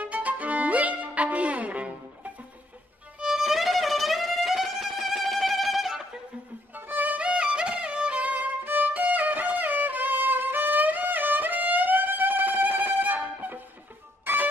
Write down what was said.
Oui.